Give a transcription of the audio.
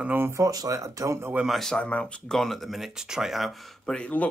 And unfortunately, I don't know where my Sidemount's gone at the minute to try it out, but it